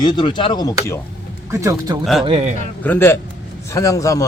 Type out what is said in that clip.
얘들을 자르고 먹지요. 그쵸, 그쵸, 그쵸. 네? 예, 예. 그런데 산양삼은.